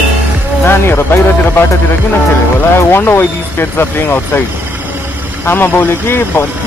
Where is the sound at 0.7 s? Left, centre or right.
Left.